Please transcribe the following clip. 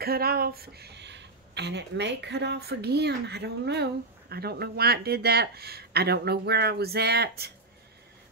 Cut off, and it may cut off again. I don't know. I don't know why it did that. I don't know where I was at.